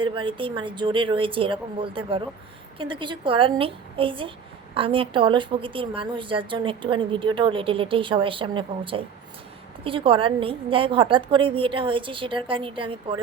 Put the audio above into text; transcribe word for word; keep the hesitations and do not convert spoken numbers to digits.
বাড়িতেই মানে জোরে রয়েছে এরকম বলতে পারো, কিন্তু কিছু করার নেই। এই যে আমি একটা অলস প্রকৃতির মানুষ, যার জন্য একটুখানি ভিডিওটাও লেটে লেটেই সবাইয়ের সামনে পৌঁছাই, তো কিছু করার নেই। যাই হোক, হঠাৎ করেই বিয়েটা হয়েছে, সেটার কাহিনিটা আমি পরে।